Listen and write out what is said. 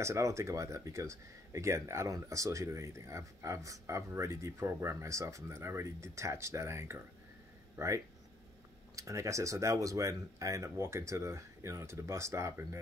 I said, I don't think about that because, again, I don't associate it with anything. I've already deprogrammed myself from that. I already detached that anchor, right? And like I said, so that was when I ended up walking to the, you know, to the bus stop, and then